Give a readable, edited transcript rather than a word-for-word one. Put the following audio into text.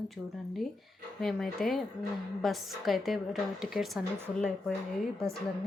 చూడండి, మేమైతే బస్కి అయితే టికెట్స్ అన్నీ ఫుల్ అయిపోయాయి బస్సులన్నీ.